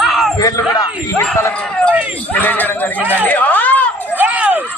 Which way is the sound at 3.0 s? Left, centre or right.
Centre.